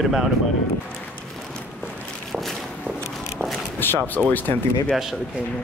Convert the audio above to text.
Amount of money. The shop's always tempting. Maybe I should have came in.